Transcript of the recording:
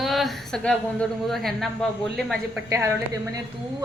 सगळा गोंधळ गोंधळ. ह्यांना बोलले, माझे पट्टे हरवले. ते म्हणे तू.